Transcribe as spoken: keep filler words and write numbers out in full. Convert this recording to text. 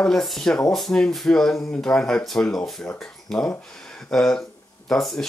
Lässt sich hier rausnehmen für ein dreieinhalb Zoll Laufwerk. Ne? Äh, das ist